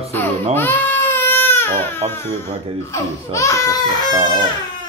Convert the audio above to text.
Você ver, não? Ó, pra você ver como é que é difícil, ó, tem que acertar, ó.